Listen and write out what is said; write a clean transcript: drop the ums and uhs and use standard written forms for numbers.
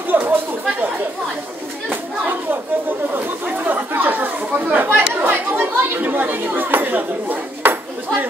Вот тут, вот так, да. Вот тут сюда встречай. Давай, давай, молодец. Внимательнее, быстрее надо. Быстрее.